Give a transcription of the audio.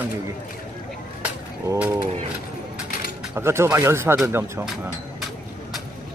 여기. 오. 아까 저거 막 연습하던데 엄청.